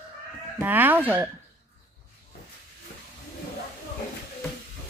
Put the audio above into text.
หนาวเถอะ